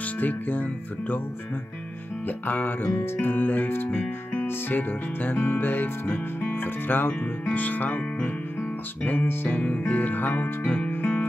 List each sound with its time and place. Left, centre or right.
0.0 s music: left
2.2 s music: left
2.8 s speech: left
4.0 s music: left
9.6 s music: left